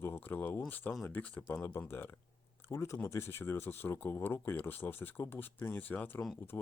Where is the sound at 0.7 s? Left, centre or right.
Left.